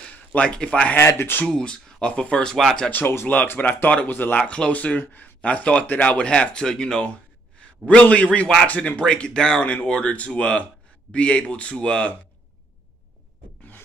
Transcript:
Like, if I had to choose off of first watch, I chose Lux, but I thought it was a lot closer. I thought that I would have to, you know, really rewatch it and break it down in order to be able to